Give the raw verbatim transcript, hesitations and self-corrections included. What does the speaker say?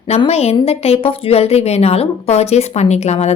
நம்ம எந்த type of jewellery வேணாலும் பர்ச்சேஸ் பண்ணிக்கலாம். அதாவது.